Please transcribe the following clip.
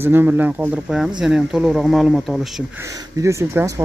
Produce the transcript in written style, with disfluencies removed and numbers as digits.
Nomerlarni qoldirib qo'yamiz, yana ham to'liqroq ma'lumot olish uchun. Video syomkamiz.